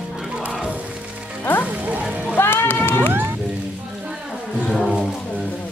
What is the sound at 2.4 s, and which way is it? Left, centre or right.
Run, left.